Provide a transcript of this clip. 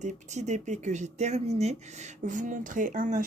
Des petits DP que j'ai terminés, vous montrer un